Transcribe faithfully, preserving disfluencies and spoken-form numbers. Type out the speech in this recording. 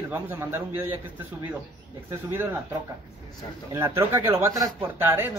Les vamos a mandar un video ya que esté subido, ya que esté subido en la troca. Exacto. En la troca que lo va a transportar, ¿eh?